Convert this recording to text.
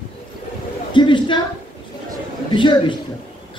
কি বিষ্ঠা? বিষয় বিষ্ঠা।